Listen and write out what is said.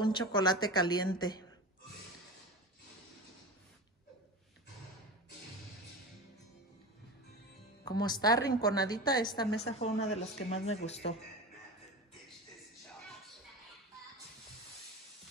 Un chocolate caliente. Como está arrinconadita, esta mesa fue una de las que más me gustó.